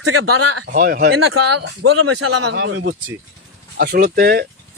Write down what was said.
থেকে বাড়া। হয় হয়। এনা গরম হয়েছে আমার। আমি বুঝছি। আসলতে।